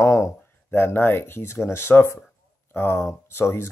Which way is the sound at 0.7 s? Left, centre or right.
Left.